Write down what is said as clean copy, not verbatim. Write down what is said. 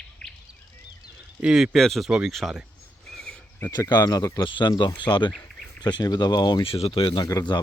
I pierwszy słowik szary. Czekałem na to crescendo szary. Wcześniej wydawało mi się, że to jednak rdzawy.